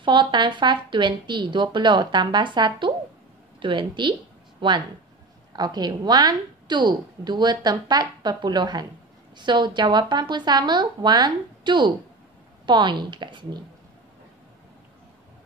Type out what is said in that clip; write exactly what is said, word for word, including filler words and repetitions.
Four times five, twenty. Dua puluh tambah satu, twenty-one. Okay, one, two. Dua tempat perpuluhan. So, jawapan pun sama. One, two. Point kat sini.